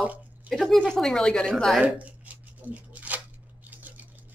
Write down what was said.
It just means there's something really good inside. Okay.